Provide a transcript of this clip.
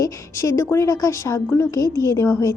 সেদ্ধ করে রাখা শাকগুলোকে দিয়ে দেওয়া হয়েছে।